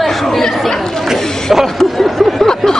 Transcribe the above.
I should be a singer.